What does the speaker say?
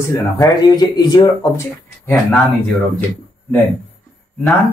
ছিল না। Where is your object? হ্যাঁ, none is your object. Then none.